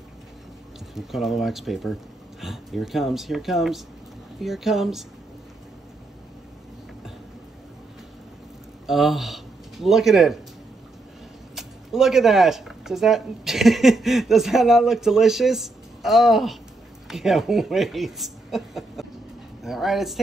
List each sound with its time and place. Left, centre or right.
0.9 s speech: centre
8.8 s a man's voice: centre
11.5 s speech: centre